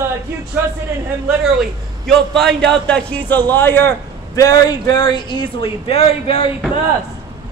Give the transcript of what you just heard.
If you trusted in him literally, you'll find out that he's a liar very, very easily, very, very fast.